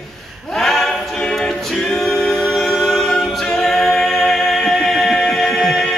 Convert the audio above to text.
After today.